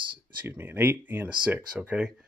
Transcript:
Excuse me, an 8 and a 6, okay?